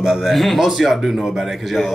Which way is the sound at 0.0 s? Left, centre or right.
Centre.